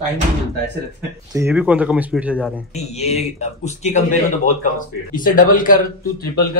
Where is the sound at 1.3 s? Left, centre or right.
Centre.